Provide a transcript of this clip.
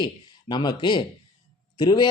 நமக்கு.